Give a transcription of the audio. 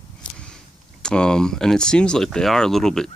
And it seems like they are a little bit